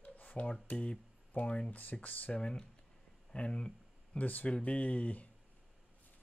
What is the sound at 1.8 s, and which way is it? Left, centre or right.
Speech, left.